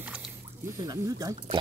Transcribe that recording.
Nước lạnh dữ trời.